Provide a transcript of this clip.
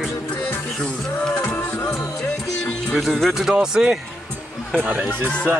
Shoes. Veux-tu danser? Ah ben c'est ça.